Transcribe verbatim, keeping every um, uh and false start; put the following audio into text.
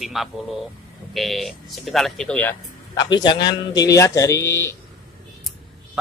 lima puluh. Oke, sekitar gitu ya. Tapi jangan dilihat dari.